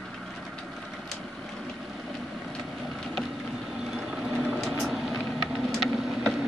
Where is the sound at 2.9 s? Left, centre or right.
Centre.